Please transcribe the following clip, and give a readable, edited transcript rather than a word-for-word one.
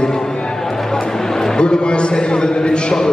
Bruno Boy said he was a little bit troubled.